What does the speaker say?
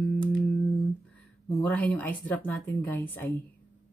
Mumurahin yung ice drop natin, guys. Ay.